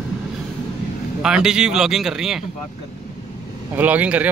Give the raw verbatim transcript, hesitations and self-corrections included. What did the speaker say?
Aunty जी vlogging कर रही हैं, बात कर व्लॉगिंग कर रही है।